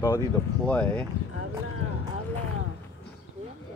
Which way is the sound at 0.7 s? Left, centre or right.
Centre.